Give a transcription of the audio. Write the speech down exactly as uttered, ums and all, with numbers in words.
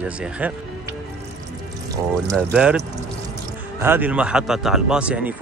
يجازيه خير. والماء بارد. هذه المحطة تاع الباص يعني.